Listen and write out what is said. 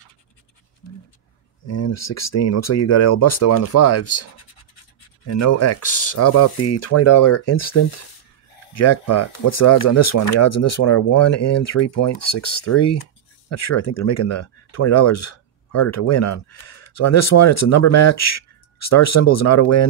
And a 16. Looks like you got El Busto on the fives. And no X. How about the $20 instant jackpot? What's the odds on this one? The odds on this one are 1 in 3.63. Not sure. I think they're making the $20 harder to win on. So on this one, it's a number match. Star symbol is an auto win.